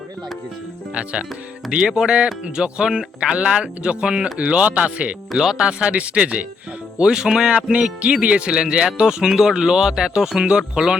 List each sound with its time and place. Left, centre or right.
1.7 s speech: centre
5.3 s speech: centre
5.6 s speech: right
7.0 s speech: centre